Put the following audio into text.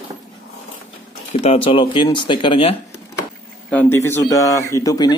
Kita colokin stekernya. Dan TV sudah hidup ini.